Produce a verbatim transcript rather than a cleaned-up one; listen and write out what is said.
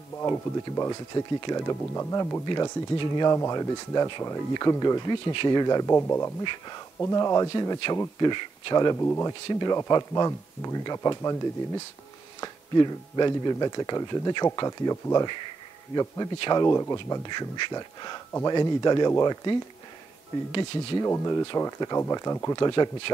Avrupa'daki bazı tetkiklerde bulunanlar bu biraz İkinci Dünya Muharebesi'nden sonra yıkım gördüğü için şehirler bombalanmış. Onlara acil ve çabuk bir çare bulmak için bir apartman, bugünkü apartman dediğimiz bir belli bir metrekare üzerinde çok katlı yapılar yapmayı bir çare olarak o zaman düşünmüşler. Ama en ideal olarak değil, geçici, onları sokakta kalmaktan kurtaracak bir çare.